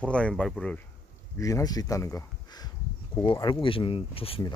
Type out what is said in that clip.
돌아다니는 말벌을 유인할 수 있다는 거, 그거 알고 계시면 좋습니다.